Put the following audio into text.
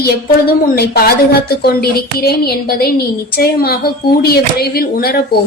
எப்பொழுதும் உன்னை பாதுகாத்துக் கொண்டிருக்கிறேன் என்பதை நீ நிச்சயமாக கூடிய விரைவில் உணரப்போகிறாய்.